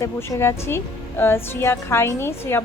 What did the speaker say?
বসে গেছি। শ্রিয়া খায়নি, শ্রিয়া।